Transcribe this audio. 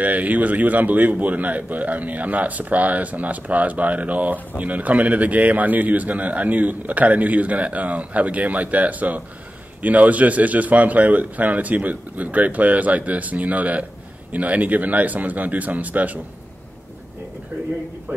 Yeah, he was unbelievable tonight. But I mean, I'm not surprised. I'm not surprised by it at all. You know, coming into the game, I kind of knew he was gonna have a game like that. So, you know, it's just fun playing on a team with great players like this, and you know that, you know, any given night someone's gonna do something special. And Kurt, you play.